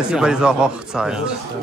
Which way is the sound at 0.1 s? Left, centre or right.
Centre.